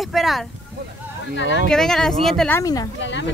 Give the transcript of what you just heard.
Esperar. No, que venga la siguiente lámina.